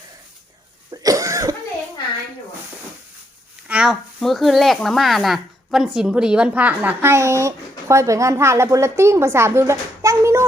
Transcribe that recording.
มันเลี้ยงง่ายอยู่อะ เอามื้อคืนแรกนะมาน่ะ วันศีลพอดีวันพระน่ะ ให้ค่อยไปงานทานแล้วพุ่นละติ้งภาษาดูแล้วยังมีโน